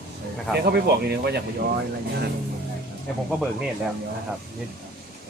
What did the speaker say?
นะครับ แกเข้าไปบอกเลยนะว่าอยากไป ย้อยระยะ เนี่ยผมก็เบิกเนตรแล้วนะครับนี่